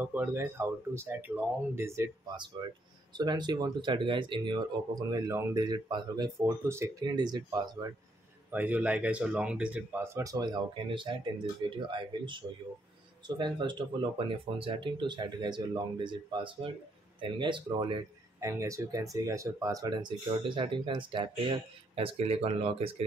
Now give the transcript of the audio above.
Guys, how to set long digit password. So friends, you want to set guys in your Oppo phone guys long digit password guys, 4 to 16 digit password. Guys, you like guys your long digit password, so how can you set? In this video I will show you. So friends, first of all open your phone setting to set guys your long digit password. Then guys scroll it and guys you can see guys your password and security setting. Friends, tap here, guys click on lock screen.